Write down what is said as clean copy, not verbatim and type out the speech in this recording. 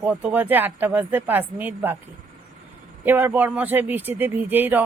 কত বাজে? 8টা বাজতে 5 মিনিট বাকি। এবার বরমশাই বৃষ্টিতে ভিজেই।